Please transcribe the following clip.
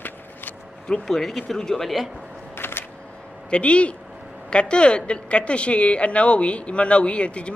Lupa, nanti kita rujuk balik. Jadi kata Syekh An-Nawawi, Imam Nawawi yang terjemah.